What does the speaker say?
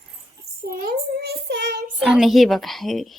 आणि हे बघा, हे.